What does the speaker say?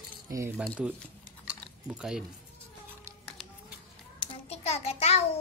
Nih, bantu bukain. Nanti kagak tahu.